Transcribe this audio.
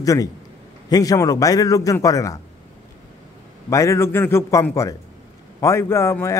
লোকজনই হিংসামূলক, বাইরের লোকজন করে না, বাইরের লোকজন খুব কম করে। হয়।